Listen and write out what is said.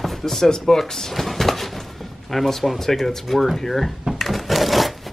This says books. I must want to take it at its word here.